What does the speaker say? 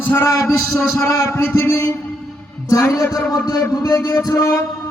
সারা বিশ্ব, সারা পৃথিবী জাহিলিয়াতের মধ্যে ডুবে গিয়েছিল।